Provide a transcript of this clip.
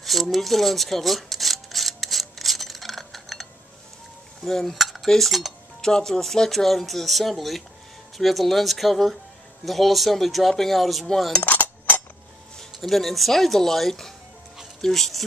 So remove the lens cover, and then basically drop the reflector out into the assembly. So we have the lens cover and the whole assembly dropping out as one. And then inside the light, there's